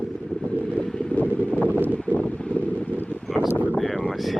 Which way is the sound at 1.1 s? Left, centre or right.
Left.